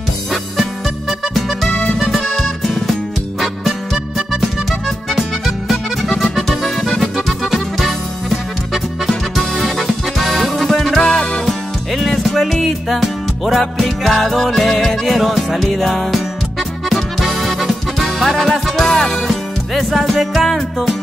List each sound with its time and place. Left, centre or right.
2.0 s music: centre
5.7 s music: centre
11.0 s music: centre
11.9 s music: centre